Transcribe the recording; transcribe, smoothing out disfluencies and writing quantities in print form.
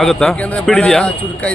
ಆಗುತ್ತಾ? ಸ್ಪೀಡ್ ಇದೆಯಾ? ಚುರುಕ.